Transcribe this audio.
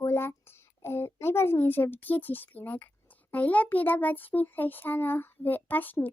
Ogóle najważniejsze w diecie świnek. Najlepiej dawać śwince siano w paśniku.